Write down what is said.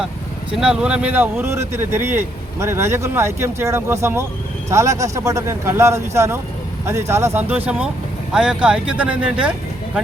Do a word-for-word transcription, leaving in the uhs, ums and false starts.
చిన్న లూన మీద ఊరూరు తిరిగి తిరిగి మరి రజకులను ఐక్యం చేయడం కోసము చాలా కష్టపడ్డారు. నేను కళ్ళారా చూశాను, అది చాలా సంతోషము. ఆ యొక్క ఐక్యతను ఏంటంటే.